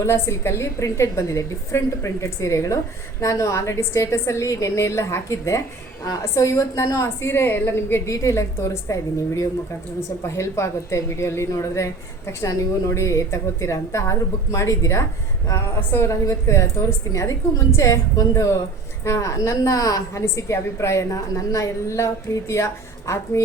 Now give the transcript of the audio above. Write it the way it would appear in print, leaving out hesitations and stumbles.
Dhola ಸಿಲ್ಕಲ್ಲಿ printed ಬಂದಿದೆ, different printed ಸೀರೆಗಳು. ನಾನು ಆಲ್ರೆಡಿ ಸ್ಟೇಟಸಲ್ಲಿ ನಿನ್ನೆ ಎಲ್ಲ ಹಾಕಿದ್ದೆ. ಸೊ ಇವತ್ತು ನಾನು ಆ ಸೀರೆ ಎಲ್ಲ ನಿಮಗೆ ಡೀಟೇಲಾಗಿ ತೋರಿಸ್ತಾ ಇದ್ದೀನಿ ವಿಡಿಯೋ ಮುಖಾಂತರ. ಸ್ವಲ್ಪ ಹೆಲ್ಪ್ ಆಗುತ್ತೆ, ವಿಡಿಯೋಲಿ ನೋಡಿದ್ರೆ ತಕ್ಷಣ ನೀವು ನೋಡಿ ತಗೋತೀರಾ ಅಂತ. ಆದರೂ ಬುಕ್ ಮಾಡಿದ್ದೀರಾ. ಸೊ ನಾನು ಇವತ್ತು ತೋರಿಸ್ತೀನಿ. ಅದಕ್ಕೂ ಮುಂಚೆ ಒಂದು ನನ್ನ ಅನಿಸಿಕೆ, ಅಭಿಪ್ರಾಯನ ನನ್ನ ಎಲ್ಲ ಪ್ರೀತಿಯ ಆತ್ಮೀಯ.